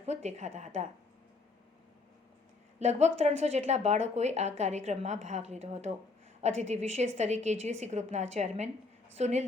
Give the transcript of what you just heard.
અદ્ભુત દેખાતા હતા. લગભગ 300 જેટલા બાળકોએ આ કાર્યક્રમમાં ભાગ લીધો હતો. અતિથિ વિશેષ તરીકે જેસી ગ્રુપના ચેરમેન સુનિલ.